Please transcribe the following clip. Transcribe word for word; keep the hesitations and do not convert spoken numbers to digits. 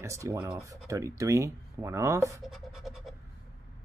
S D one off, thirty-three, one off.